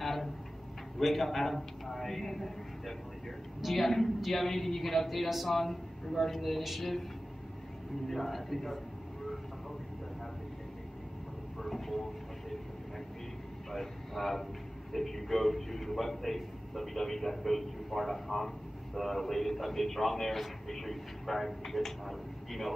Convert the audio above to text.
Adam? Wake up, Adam. I am definitely here. Do you have anything you can update us on regarding the initiative? Yeah, I think I'm hoping to have the campaign team for full updates at the next meeting, but if you go to the website, www.goes2far.com, the latest updates are on there. Make sure you subscribe to get email.